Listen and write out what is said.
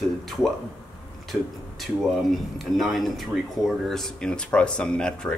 To 12 to 9 3/4. You know, it's probably some metric.